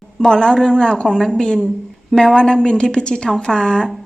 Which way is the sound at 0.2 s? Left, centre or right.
Centre.